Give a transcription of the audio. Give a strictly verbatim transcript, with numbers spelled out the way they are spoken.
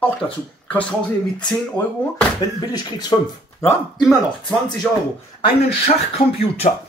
Auch dazu. Kostet draußen irgendwie zehn Euro, wenn du billig kriegst fünf. Ja, immer noch zwanzig Euro. Einen Schachcomputer.